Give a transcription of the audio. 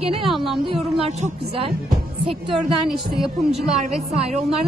Genel anlamda yorumlar çok güzel. Sektörden işte yapımcılar vesaire, onlardan.